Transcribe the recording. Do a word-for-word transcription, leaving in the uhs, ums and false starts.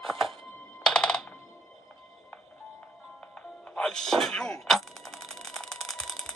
I see you.